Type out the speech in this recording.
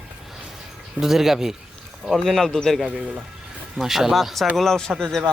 দুধের গাভী, অরিজিনাল দুধের গাভী এগুলো। মাশাআল্লাহ। বাচ্চাগুলোর সাথে যে।